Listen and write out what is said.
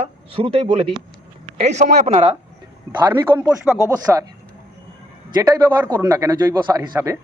শুরুতেই বলে দিই, এই সময় আপনারা ভার্মিকম্পোস্ট বা গোবর সার যেটাই ব্যবহার করুন না কেন জৈব সার হিসাবে,